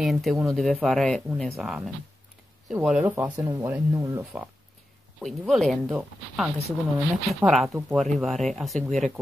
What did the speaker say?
Uno deve fare un esame. Se vuole lo fa, se non vuole non lo fa. Quindi volendo, anche se uno non è preparato, può arrivare a seguire.